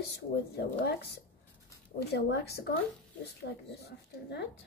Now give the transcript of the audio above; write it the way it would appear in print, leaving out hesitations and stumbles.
With the wax gun, just like this. After that,